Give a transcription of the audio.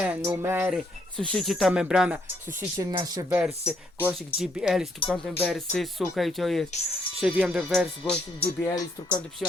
Numery, słyszycie ta membrana, słyszycie nasze wersy. Głosik GBL z trójkątem wersy, słuchaj, to jest. Przewijam do wers, głosik GBL z trójkątem.